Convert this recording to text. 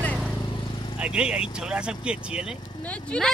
अगे ई छोरा सब के छियै? नहीं।